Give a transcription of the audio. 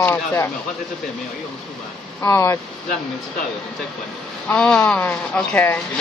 这样。没有放在这边没有用处嘛。哦。让你们知道有人在管你。哦，OK。